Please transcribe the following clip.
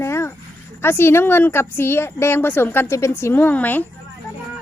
แล้ว เอาสีน้ำเงินกับสีแดงผสมกันจะเป็นสีม่วงไหม